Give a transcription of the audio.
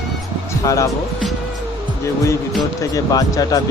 ছাড়াবো, যেগুলির ভিতর থেকে বাচ্চাটা।